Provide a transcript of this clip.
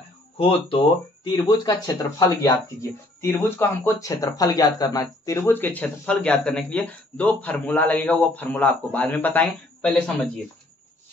हो तो त्रिभुज का क्षेत्रफल ज्ञात कीजिए। त्रिभुज का हमको क्षेत्रफल ज्ञात करना है। त्रिभुज के क्षेत्रफल ज्ञात करने के लिए दो फार्मूला लगेगा, वो फार्मूला आपको बाद में बताएंगे, पहले समझिए।